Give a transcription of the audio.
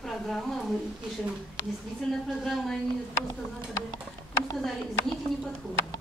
Программа, мы пишем действительно программы, а не просто заходы. Мы сказали: извините, не подходит.